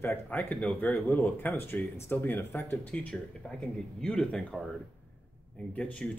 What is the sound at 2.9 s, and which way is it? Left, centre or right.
Speech, centre.